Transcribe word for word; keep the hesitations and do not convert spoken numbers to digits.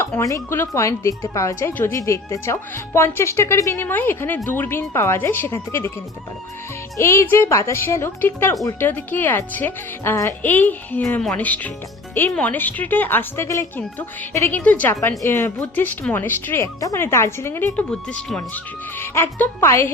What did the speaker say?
অনেকগুলো পয়েন্ট দেখতে পাওয়া যায়। যদি দেখতে চাও, পঞ্চাশ টাকার বিনিময়ে এখানে দূরবীন পাওয়া যায়, সেখান থেকে দেখে নিতে পারো। এই যে বাতাসিয়া লুপ, ঠিক তার উল্টো দিকেই আছে এই মনেস্ট্রিটা। এই মনেস্ট্রিটায় আসতে গেলে কিন্তু এটা কিন্তু Japan Buddhist monastery একটা, মানে দার্জিলিংয়েরই একটা বুদ্ধিস্ট মনেস্ট্রি, একদম পায়ে।